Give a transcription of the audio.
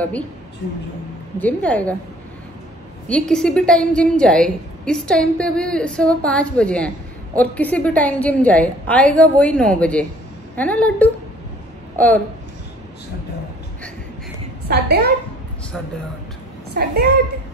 अभी जिम जाएगा। ये किसी भी टाइम जिम जाए, इस टाइम पे अभी 5:15 बजे हैं और किसी भी टाइम जिम जाए, आएगा वही 9 बजे, है ना लड्डू? और 8:30। 8:30। 8:30। 8:30।